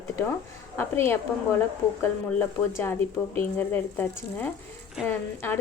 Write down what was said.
எடுத்துட்டோம். அப்புறம் எப்பவும் போல் பூக்கள், முல்லைப்பூ, ஜாதிப்பூ அப்படிங்கிறத எடுத்தாச்சுங்க.